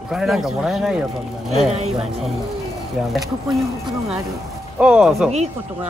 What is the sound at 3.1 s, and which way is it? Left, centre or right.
Speech, centre.